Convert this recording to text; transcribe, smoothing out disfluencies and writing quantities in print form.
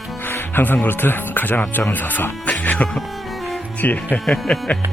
항상 그렇듯 가장 앞장을 서서 그리고 뒤에.